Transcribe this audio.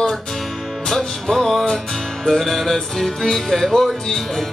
Much more than MST3K or D.